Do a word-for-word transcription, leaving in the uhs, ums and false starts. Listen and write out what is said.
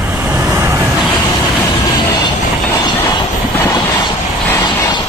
(no speech)